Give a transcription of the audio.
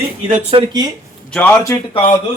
ఇది వచ్చేసరికి జార్జెట్ కాదు.